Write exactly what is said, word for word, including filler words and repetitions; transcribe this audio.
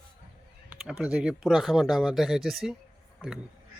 আপনাদেরকে পুরা খামারটা আমার দেখাইতেছি, দেখুন।